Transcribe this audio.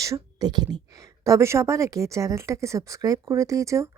দেখে নিই। তবে সবার আগে চ্যানেলটাকে সাবস্ক্রাইব করে দিয়ে যাও।